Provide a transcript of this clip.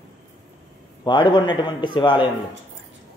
పాడుబడినటువంటి శివాలయంలో.